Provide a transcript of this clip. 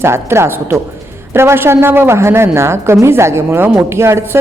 त्रास होतो. प्रवाशांना व वाहनांना कमी जागेमुळे मोठी अडचण.